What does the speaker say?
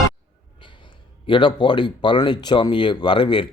எடப்பாடி பழனிசாமியை வரவேற்க.